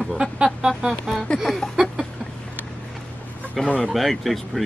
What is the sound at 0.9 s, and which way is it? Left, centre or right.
Speech, centre.